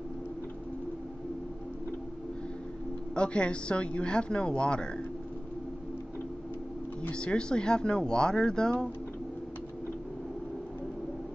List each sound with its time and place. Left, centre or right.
3.2 s speech: centre
7.0 s speech: centre